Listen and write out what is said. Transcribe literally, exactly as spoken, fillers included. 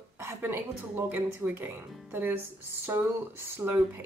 Have been able to log into a game that is so slow paced.